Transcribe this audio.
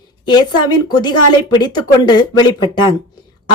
ஏசாவின் குதிகாலை பிடித்து கொண்டு வெளிப்பட்டான்.